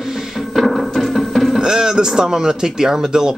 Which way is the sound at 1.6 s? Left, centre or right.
Centre.